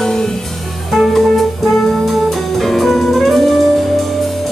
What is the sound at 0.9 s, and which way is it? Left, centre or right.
Music, centre.